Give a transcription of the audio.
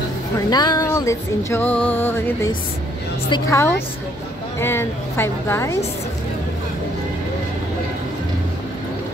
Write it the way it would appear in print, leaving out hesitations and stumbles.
For now, let's enjoy this steakhouse and Five Guys.